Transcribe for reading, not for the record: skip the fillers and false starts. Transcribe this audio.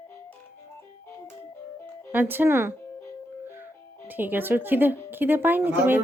আচ্ছা না, ঠিক আছে। ওর খিদে খিদে পাইনি তুমি?